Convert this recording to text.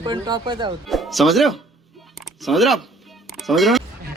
पण टॉपच आहोत. समझ रहे हो? समझ रहे हो आप? समझ रहे हो?